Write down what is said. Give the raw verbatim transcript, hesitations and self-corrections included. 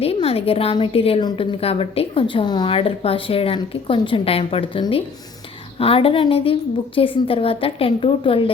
మా దగ్గర raw material ఉంటుంది కాబట్టి కొంచెం ఆర్డర్ పాస్ చేయడానికి కొంచెం టైం పడుతుంది. ఆర్డర్ అనేది బుక్ చేసిన తర్వాత ten to twelve.